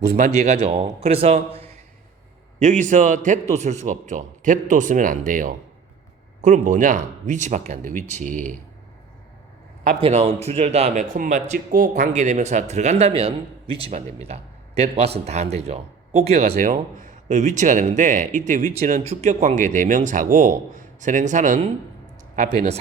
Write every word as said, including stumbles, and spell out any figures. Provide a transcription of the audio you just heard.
무슨 말인지 이해가죠? 그래서 여기서 that도 쓸 수가 없죠. that도 쓰면 안 돼요. 그럼 뭐냐? which밖에 안 돼. which. 앞에 나온 주절 다음에 콤마 찍고 관계대명사 들어간다면 which만 됩니다. that, what은 다 안 되죠. 꼭 기억하세요. which가 되는데 이때 which는 주격 관계 대명사고 선행사는 앞에 있는.